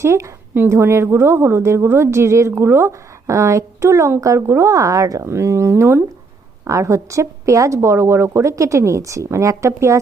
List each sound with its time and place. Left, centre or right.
0.0 s a woman's voice: right
3.2 s a woman's voice: right
6.7 s a woman's voice: right